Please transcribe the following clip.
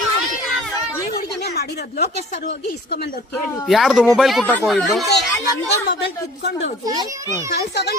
ಈ ಹುಡುಗಿನೇ ಮಾಡಿರೋದು. ಲೋಕೇಶ್ ಸರ್ ಹೋಗಿ ಇಸ್ಕೊಂಬಂದವ್ರು ಕೇಳಿ. ಯಾರ್ದು ಮೊಬೈಲ್ ಕುಟ್ಟಕ್ ಹೋಗಿದ್ದು? ನಮ್ದೇ ಮೊಬೈಲ್ ಕಿತ್ಕೊಂಡು ಹೋಗಿ ಕಲ್ ತಗೊಂಡ್.